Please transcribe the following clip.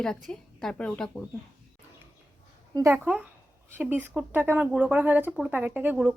রাখছি, তারপরে ওটা করব। দেখো সে বিস্কুটটাকে আমার গুঁড়ো করা হয়ে গেছে, পুরো প্যাকেটটাকে গুঁড়ো।